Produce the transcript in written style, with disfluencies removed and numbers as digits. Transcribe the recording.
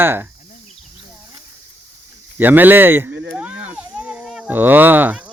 MLA. O.